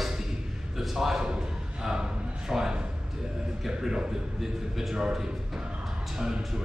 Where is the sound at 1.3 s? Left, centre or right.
Centre.